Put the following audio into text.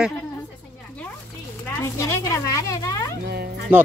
¿Ya? Sí, gracias. ¿Me quiere grabar, verdad? No.